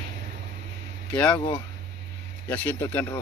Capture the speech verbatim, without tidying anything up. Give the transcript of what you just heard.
¿Qué hago? Ya siento que han